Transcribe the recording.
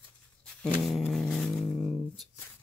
And